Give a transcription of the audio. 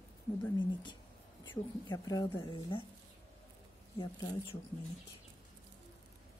Bu da minik. Çok yaprağı da öyle. Yaprağı çok minik.